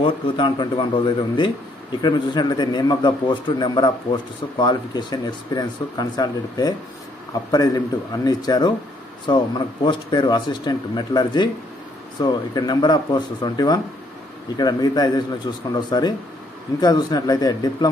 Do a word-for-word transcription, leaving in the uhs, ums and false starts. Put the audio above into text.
Four two thousand twenty one రోజు అయితే ఉంది. ఇక్కడ మీరు చూసినట్లయితే name of the post, number of posts, qualification, experience, consolidated pay, upper age limit అన్ని ఇచ్చారు. సో మనకు పోస్ట్ పేరు assistant metallurgy. So ఇక్కడ number of post twenty one. ఇక్కడ మిగతా ఎడ్యుకేషన్ చూసుకోండి ఒకసారి. ఇంకా చూసినట్లయితే డిప్లొమా.